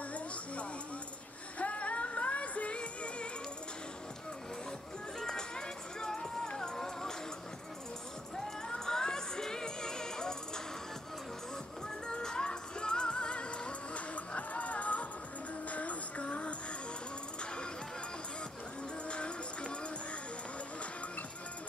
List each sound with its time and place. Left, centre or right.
1.6 s music: left
5.2 s music: centre
8.6 s music: centre
12.1 s music: centre
19.0 s music: left